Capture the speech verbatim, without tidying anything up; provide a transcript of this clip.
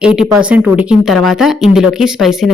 Eighty percent ఉడికిన తర్వాత ఇందులోకి స్పైసీ.